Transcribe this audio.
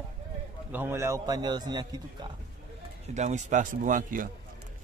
Vamos olhar o painelzinho aqui do carro. Deixa eu dar um espaço bom aqui, ó.